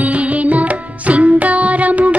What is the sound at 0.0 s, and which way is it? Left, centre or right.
Music, right.